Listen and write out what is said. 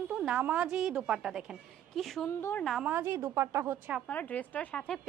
কিন্তু নামাজি দুপাট্টা দেখেন কি সুন্দর নামাজি দুপাট্টা হচ্ছে আপনারা ড্রেসটার সাথে।